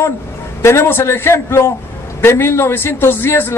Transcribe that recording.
Tenemos el ejemplo de 1910.